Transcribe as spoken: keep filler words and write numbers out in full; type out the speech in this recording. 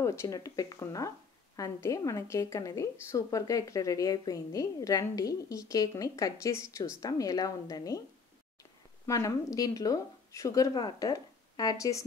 వచ్చినట్టు పెట్టుకున్నా. అంతే, మన కేక్ అనేది సూపర్గా ఇక్కడ రెడీ అయిపోయింది. రండి ఈ కేక్ని కట్ చేసి చూస్తాం ఎలా ఉందని. మనం దీంట్లో sugar water add చేసిన.